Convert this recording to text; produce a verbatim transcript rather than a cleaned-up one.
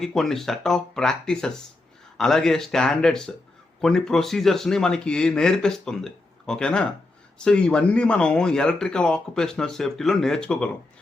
కొన్ని set of practices, అలాగే standards, కొన్ని ప్రొసీజర్స్ని మనకి నేర్పిస్తుంది, ఓకేనా? సో ఇవన్నీ మనం ఎలక్ట్రికల్ ఆక్యుపేషనల్ సేఫ్టీలో నేర్చుకోగలం.